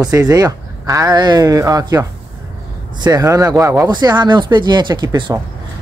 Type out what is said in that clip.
Vocês aí, ó. Ai, ó, aqui, ó. Serrando agora. Agora vou serrar mesmo o expediente aqui, pessoal.